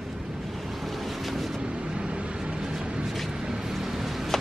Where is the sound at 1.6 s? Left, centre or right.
Right.